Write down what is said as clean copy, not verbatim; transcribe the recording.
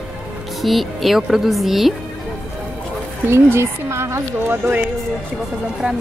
Que eu produzi. Lindíssima, arrasou, adorei o look, vou fazer um pra mim.